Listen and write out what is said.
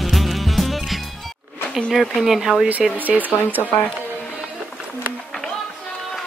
In your opinion, how would you say this day is going so far?